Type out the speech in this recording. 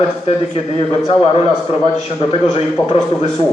Wtedy, kiedy jego cała rola sprowadzi się do tego, że ich po prostu wysłucha.